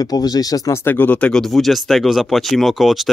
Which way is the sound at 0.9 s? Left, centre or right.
Left.